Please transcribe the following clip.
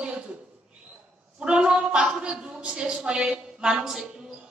যুগ। পুরনো পাথরের যুগ শেষ হয়ে মানুষ একটু।